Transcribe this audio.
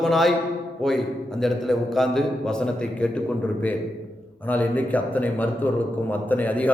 போய் அந்த இடத்துல உட்கார்ந்து வசனத்தை கேட்டுக்கொண்டிருப்பேன். ஆனால் இன்றைக்கு அத்தனை மருத்துவர்களுக்கும் அத்தனை அதிகார.